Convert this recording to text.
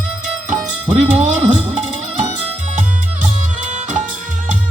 Hari বল, Hari বল।